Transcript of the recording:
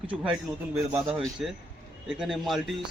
কিছু ভ্যারাইটি নতুন বাঁধা হয়েছে। এখানে মাল্টি।